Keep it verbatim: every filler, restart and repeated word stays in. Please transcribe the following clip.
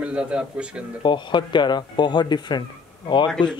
मिल जाता है आपको इसके अंदर। बहुत प्यारा, बहुत डिफरेंट। और कुछ।